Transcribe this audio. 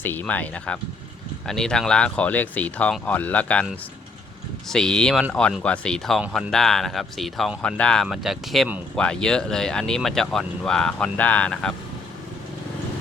สีใหม่นะครับ อันนี้ทางร้านขอเรียกสีทองอ่อนละกัน สีมันอ่อนกว่าสีทอง Honda นะครับ สีทอง Honda มันจะเข้มกว่าเยอะเลย อันนี้มันจะอ่อนกว่า Honda นะครับ